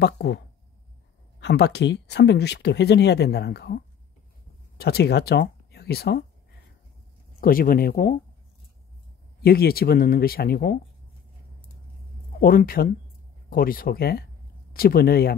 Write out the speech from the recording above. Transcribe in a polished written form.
한 바퀴 360도 회전해야 된다는 거. 좌측이 같죠? 여기서 끄집어내고 여기에 집어넣는 것이 아니고 오른편 고리 속에 집어넣어야.